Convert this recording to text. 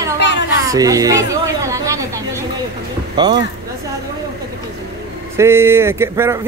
Sí. ¿Ah? Gracias a Dios y a usted que piensa en ellos. Sí, es que, pero.